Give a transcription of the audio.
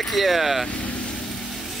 Yeah.